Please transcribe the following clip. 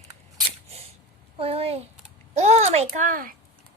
โอ้ยโอ้ยเออ my god.